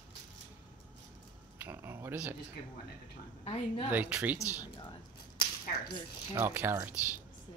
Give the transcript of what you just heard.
What is it? Just give one at a time. I know. They treats? Oh my god. Carrots. Oh, carrots.